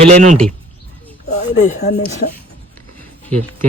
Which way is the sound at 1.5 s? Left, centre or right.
Left.